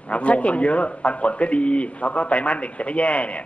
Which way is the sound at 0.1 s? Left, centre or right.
Left.